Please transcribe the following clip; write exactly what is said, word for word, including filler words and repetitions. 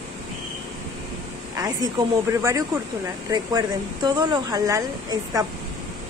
Así como Breviario Cultural, recuerden, todo lo halal está.